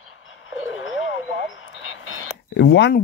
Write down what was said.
1.